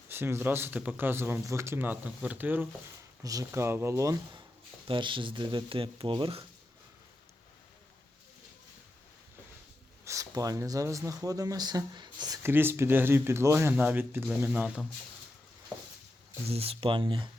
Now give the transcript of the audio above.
Всім здравствуйте, показую вам двохкімнатну квартиру ЖК Авалон, перший з 9 поверх. В спальні зараз знаходимося. Скрізь підігрів підлоги, навіть під ламінатом. Зі спальні.